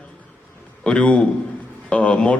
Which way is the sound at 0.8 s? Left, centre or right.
Left.